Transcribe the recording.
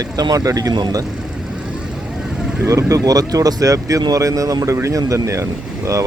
വ്യക്തമായിട്ട് അടിക്കുന്നുണ്ട്. ഇവർക്ക് കുറച്ചുകൂടെ സേഫ്റ്റി എന്ന് പറയുന്നത് നമ്മുടെ വിഴിഞ്ഞം തന്നെയാണ്.